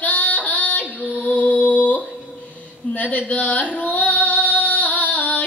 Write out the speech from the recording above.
Над горою.